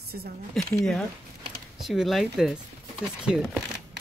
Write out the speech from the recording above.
Susanna. Yeah. She would like this. This is cute.